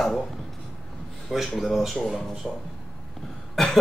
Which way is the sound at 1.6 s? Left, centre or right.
Centre.